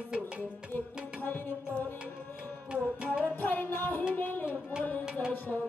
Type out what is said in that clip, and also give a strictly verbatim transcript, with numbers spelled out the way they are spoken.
Joseph একটু ঠাইয়ের তরে, কোথাও ঠাই নাহি মেলে বলে যায় সব।